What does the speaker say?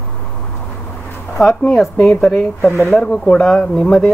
ಆತ್ಮೀಯ ಸ್ನೇಹಿತರೆ, ತಮ್ಮೆಲ್ಲರಿಗೂ ಕೂಡ ನಿಮ್ಮದೇ.